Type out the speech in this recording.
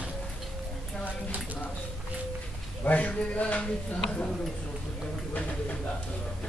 Vai.